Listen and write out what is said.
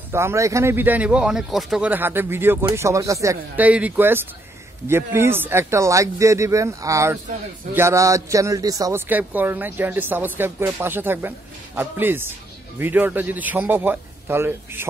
তো আমরা এখানেই বিদায় নিব। অনেক কষ্ট করে হাটে ভিডিও করি, সবার কাছে একটাই রিকোয়েস্ট যে প্লিজ একটা লাইক দিয়ে দিবেন, আর যারা চ্যানেলটি সাবস্ক্রাইব করে নাই চ্যানেলটি সাবস্ক্রাইব করে পাশে থাকবেন। আর প্লিজ ভিডিওটা যদি সম্ভব হয় তাহলে।